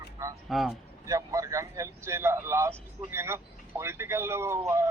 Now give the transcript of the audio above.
ఎవరు కానీ హెల్ప్ చేయాల. లాస్ట్ కు నేను పొలిటికల్.